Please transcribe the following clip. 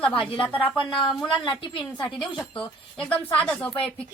भाजीला तर आपण मुलांना टिफिन साठी देऊ शकतो. एकदम साधं सोपं आहे.